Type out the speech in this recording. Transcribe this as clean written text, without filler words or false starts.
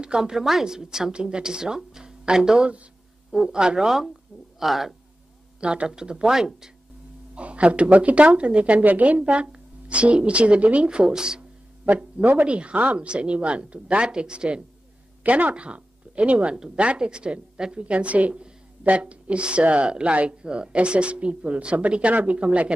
Compromise with something that is wrong. And those who are wrong, who are not up to the point, have to work it out and they can be again back. See, which is a living force. But nobody harms anyone to that extent, cannot harm anyone to that extent that we can say that is like SS people. Somebody cannot become like an